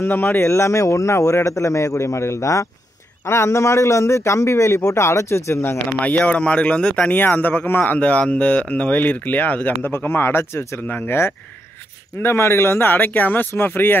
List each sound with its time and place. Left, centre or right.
0.0 s a man's voice: left
5.9 s speech: left